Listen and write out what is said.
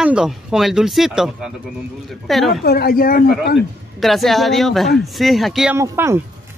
Con el dulcito. Con un dulce. Pero, no, pero allá llevamos pan. Gracias a Dios. Sí, aquí llevamos pan.